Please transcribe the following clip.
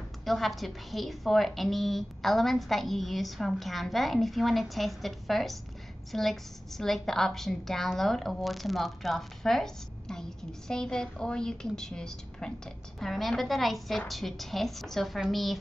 You'll have to pay for any elements that you use from Canva, and if you want to test it first, select the option download a watermark draft first. Now you can save it or you can choose to print it. Now remember that I said to test, so for me,